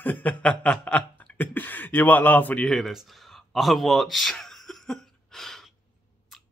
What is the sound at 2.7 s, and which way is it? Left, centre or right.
Speech, centre.